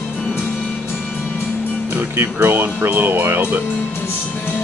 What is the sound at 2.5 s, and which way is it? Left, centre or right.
Speech, right.